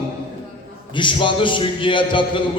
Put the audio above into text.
Düşmanı süngüye takılmış.